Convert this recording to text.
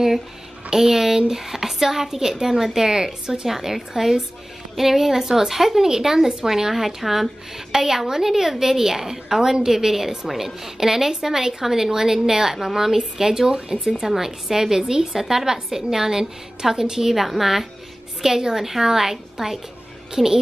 And I still have to get done with their switching out their clothes and everything. That's what I was hoping to get done this morning. I had time. Oh yeah, I want to do a video. I want to do a video this morning. And I know somebody commented and wanted to know like my mommy's schedule. And since I'm like so busy, so I thought about sitting down and talking to you about my schedule and how I like can